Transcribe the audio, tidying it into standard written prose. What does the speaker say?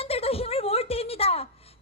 들도 힘을 모을 때입니다.